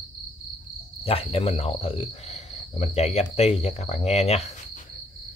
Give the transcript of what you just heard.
Rồi để mình nổ thử, mình chạy ganti cho các bạn nghe nha.